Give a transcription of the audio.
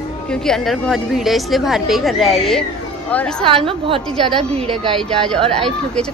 क्योंकि अंदर बहुत भीड़ है इसलिए बाहर पे ही कर रहा है ये। और विशाल में बहुत ही ज़्यादा भीड़ है गाइस आज, और आई फ्लू के।